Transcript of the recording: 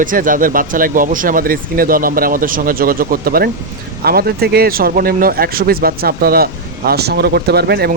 যাদের বাচ্চা লাগবে অবশ্যই আমাদের স্ক্রিনে দেওয়া নম্বরে আমাদের সঙ্গে যোগাযোগ করতে পারেন। আমাদের থেকে সর্বনিম্ন 100 পিস বাচ্চা আপনারা সংগ্রহ করতে পারবেন এবং।